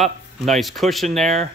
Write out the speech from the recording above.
Nice cushion there.